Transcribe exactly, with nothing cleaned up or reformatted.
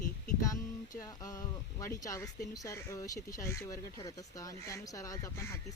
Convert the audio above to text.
पिकांच्या अ, वाढीच्या अवस्थेनुसार अ, शेतीशाळेचे वर्ग ठरत असतात आणि त्यानुसार आज आपण हा.